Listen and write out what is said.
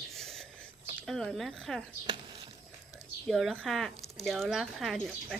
อร่อยมากค่ะ เดี๋ยวราคาเนี่ยไป